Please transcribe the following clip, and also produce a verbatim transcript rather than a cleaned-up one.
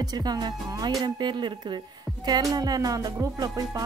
வச்சுருக்காங்க, ஆயிரம் பேரில் இருக்குது. கேரளாவில் நான் அந்த குரூப்பில் போய்.